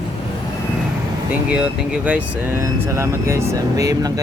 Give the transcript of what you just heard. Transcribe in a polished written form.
Thank you guys, and salamat guys. And PM lang kayo.